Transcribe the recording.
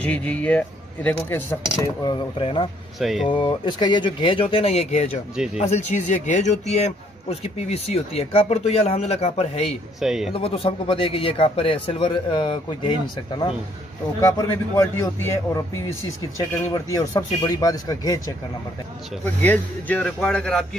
जी जी, ये देखो कैसे सख्त से उतरे है ना। सही है। तो इसका ये जो गेज होते हैं ना, ये गेज, जी। असल चीज़ ये गेज होती है, उसकी PVC होती है। कापर तो ये अल्हम्दुलिल्लाह कापर है ही, सही है। मतलब वो तो सबको पता है कि ये कापर है, सिल्वर कोई दे ही नहीं सकता ना। तो कापर में भी क्वालिटी होती है और PVC इसकी चेक करनी पड़ती है, और सबसे बड़ी बात इसका गेज चेक करना पड़ता है। अच्छा। तो गेज जो रिक्वायर्ड अगर आपकी।